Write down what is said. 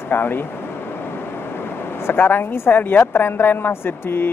Sekali. Sekarang ini saya lihat tren-tren masjid di